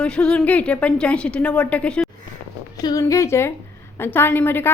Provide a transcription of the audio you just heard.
शिजून घ्यायचे, 85 ते 90% शिजून घ्यायचे आणि चाळणीमध्ये.